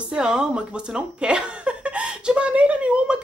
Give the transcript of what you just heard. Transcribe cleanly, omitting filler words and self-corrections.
Você ama, que você não quer de maneira nenhuma.